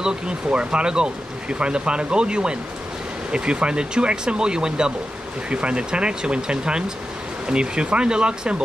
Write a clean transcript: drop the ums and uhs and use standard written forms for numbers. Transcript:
Looking for a pot of gold. If you find the pot of gold, you win. If you find the 2x symbol, you win double. If you find the 10x, you win 10 times. And if you find the luck symbol,